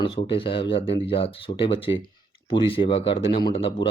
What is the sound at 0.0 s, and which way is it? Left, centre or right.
Speech, left.